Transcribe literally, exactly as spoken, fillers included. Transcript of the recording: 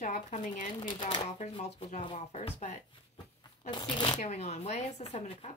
Job coming in, new job offers, multiple job offers, but let's see what's going on. Why is the Seven of Cups?